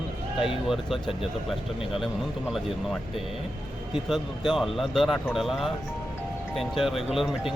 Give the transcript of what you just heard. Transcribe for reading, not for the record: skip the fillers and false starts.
काही वरचं छज्जाचं प्लॅस्टर निघालं म्हणून तुम्हाला जीर्ण वाटते. तिथं त्या हॉलला दर आठवड्याला त्यांच्या रेग्युलर मिटिंग.